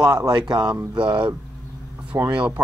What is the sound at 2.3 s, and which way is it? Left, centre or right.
Speech, centre.